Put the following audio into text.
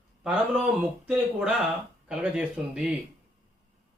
పరంలో ముక్తిని కూడా కలగజేస్తుంది.